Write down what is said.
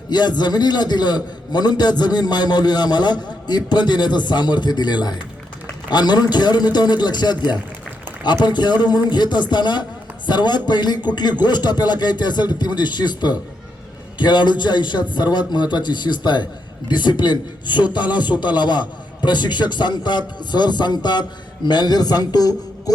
या जमिनीला दिलं, म्हणून त्या जमीन मायमाऊलीनं आम्हाला इथपर्यंत येण्याचं सामर्थ्य दिलेलं आहे. आणि म्हणून खेळाडू मित्रांनो, एक लक्षात घ्या, आपण खेळाडू म्हणून घेत असताना सर्वात पहिली कुठली गोष्ट आपल्याला घ्यायची असेल तर ती म्हणजे शिस्त. खेळाडूच्या आयुष्यात सर्वात महत्त्वाची शिस्त आहे, डिसिप्लिन. स्वतःला स्वतः लावा. प्रशिक्षक सांगतात, सर सांगतात, मॅनेजर सांगतो.